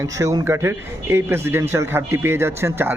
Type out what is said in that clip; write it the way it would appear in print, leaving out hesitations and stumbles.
সেগুন কাঠের এই প্রেসিডেন্সিয়াল খাটটি পেয়ে যাচ্ছেন 4।